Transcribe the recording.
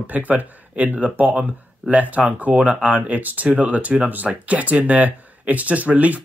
Pickford in the bottom left-hand corner, and it's 2-0 to the 2. I'm just like, get in there. It's just relief.